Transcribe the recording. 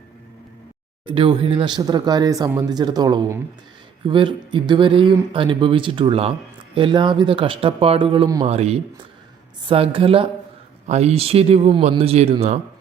രോഹിണി നക്ഷത്രക്കാരെ സംബന്ധിച്ചിടത്തോളവും ഇവർ ഇതുവരെയും അനുഭവിച്ചിട്ടുള്ള എല്ലാവിധ കഷ്ടപ്പാടുകളും മാറി സകല ഐശ്വര്യവും വന്നുചേരുന്ന.